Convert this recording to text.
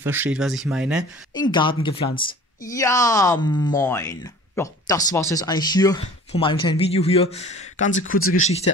Versteht, was ich meine. In den Garten gepflanzt. Ja, moin. Ja, das war's jetzt eigentlich hier von meinem kleinen Video hier. Ganze kurze Geschichte.